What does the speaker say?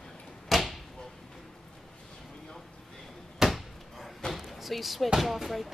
So you switch off right